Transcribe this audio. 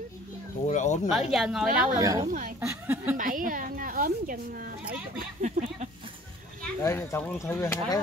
Tôi là ốm nè. Bởi giờ ngồi đâu là đúng rồi. Anh Bảy ốm chừng 70. Đây, chồng ung thư hai cái.